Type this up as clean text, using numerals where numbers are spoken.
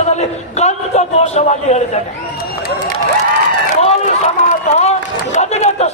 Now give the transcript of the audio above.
ಕಂಠಘೋಷವಾಗಿ ಹೇಳಿದ್ದೇನೆ. ಕೋಲಿ ಸಮಾಜ ಗತಿಗತ.